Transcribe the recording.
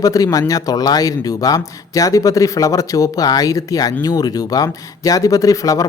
ജാതിപത്രി മഞ്ഞ 900 രൂപ. ജാതിപത്രി ഫ്ലവർ ചുവപ്പ് 1500 രൂപ. ജാതിപത്രി ഫ്ലവർ.